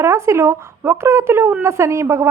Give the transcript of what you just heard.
రాశిలో వక్రగతిలో ఉన్న శని భగవాన్.